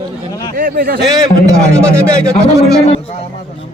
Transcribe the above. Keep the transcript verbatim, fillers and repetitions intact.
આપણા મંડળના.